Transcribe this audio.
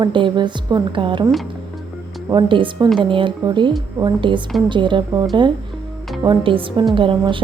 1 table spoon కారం, 1 tea spoon ధనియాల పొడి, 1 టీ స్పూన్ జీరా powder, 1 tea spoon garam.